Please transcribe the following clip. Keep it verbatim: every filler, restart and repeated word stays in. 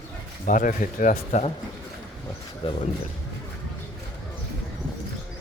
বারো ফিট রাস্তা, মাকসুদা মঞ্জিল।